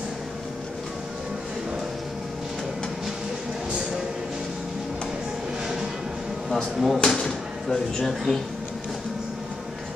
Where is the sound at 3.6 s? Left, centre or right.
Right.